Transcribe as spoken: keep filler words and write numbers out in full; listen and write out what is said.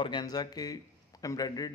Organza की embroidered.